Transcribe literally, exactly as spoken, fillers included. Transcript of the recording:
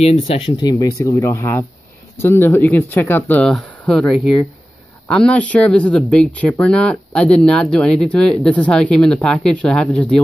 The intersection team basically we don't have. So the, you can check out the hood right here. I'm not sure if this is a big chip or not. I did not do anything to it. This is how it came in the package, so I have to just deal